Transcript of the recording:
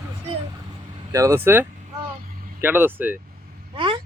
কেডা ধরছে? কেডা ধরছে? হ্যাঁ।